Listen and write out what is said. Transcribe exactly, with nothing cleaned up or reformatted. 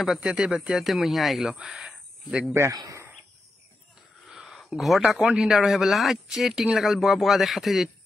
बतियाते बतियाते मैं यहाँ आइलो। देखबे घरटा कोन ठिंडा रहे बोला, जे टिंग लगाल बगा बगा देखाते।